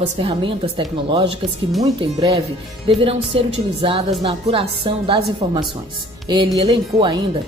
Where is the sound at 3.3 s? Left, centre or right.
Right.